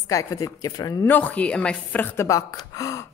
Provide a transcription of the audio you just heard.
Kyk wat het juffrou nog hier in my vrugtebak.